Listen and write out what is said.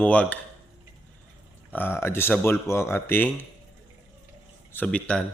Lumuwag. Adjustable po ang ating sabitan.